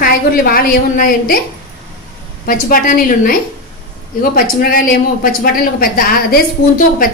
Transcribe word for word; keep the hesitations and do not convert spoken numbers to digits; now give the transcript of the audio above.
కాయగూరలు వాళ్ళు ఏమున్నాయంటే పచ్చి బఠానీలు ఉన్నాయి. ఇగో పచ్చిమిరకాయలు ఏమో పచ్చి బఠానీలు ఒక పెద్ద అదే స్పూన్తో ఒక పెద్ద.